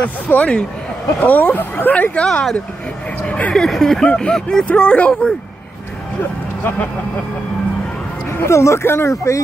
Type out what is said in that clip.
That's funny. Oh my God. You throw it over. The look on her face.